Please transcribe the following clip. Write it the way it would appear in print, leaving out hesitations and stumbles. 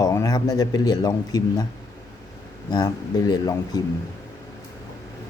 2นะครับ น่าจะเป็นเหรียญรองพิมพ์นะครับเป็นเหรียญรองพิมพ์